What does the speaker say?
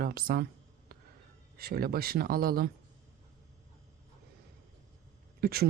Trabzan. Şöyle başını alalım. Üçünü.